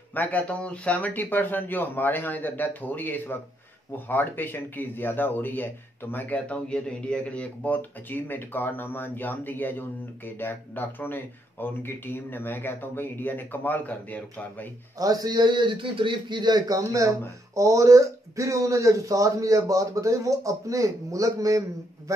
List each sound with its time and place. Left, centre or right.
0.1 s speech: left
15.0 s a man's voice: right